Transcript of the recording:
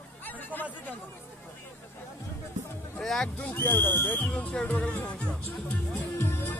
একজন চেয়ার উঠাবে, বেশি জন চেয়ার উঠাবে সমস্যা।